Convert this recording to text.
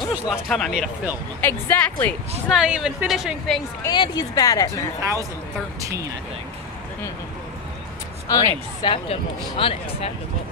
When was the last time I made a film? Exactly. He's not even finishing things, and he's bad at math. 2013, I think. Unacceptable. Unacceptable.